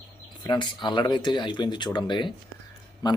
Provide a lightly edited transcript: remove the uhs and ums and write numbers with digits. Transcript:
Friends, అల్లడం అయితే అయిపోయింది చూడండి.